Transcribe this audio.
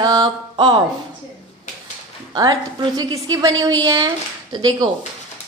Up of earth. पृथ्वी किसकी बनी हुई है? तो देखो।